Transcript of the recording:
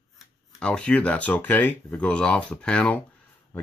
Out here, that's okay. If it goes off the panel,